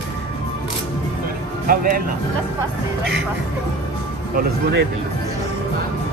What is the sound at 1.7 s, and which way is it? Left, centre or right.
Speech, right.